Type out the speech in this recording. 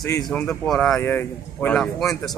Sí, son de por ahí ellos. Por la fuente.